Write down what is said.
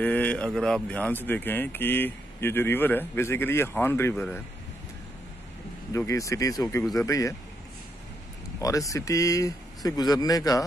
ये अगर आप ध्यान से देखें कि ये जो रिवर है बेसिकली ये हान रिवर है जो कि सिटी से होकर गुजर रही है, और इस सिटी से गुजरने का